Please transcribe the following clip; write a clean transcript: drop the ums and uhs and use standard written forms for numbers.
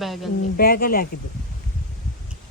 ಬ್ಯಾಗಲ್ಲಿ ಹಾಕಿದ್ದು.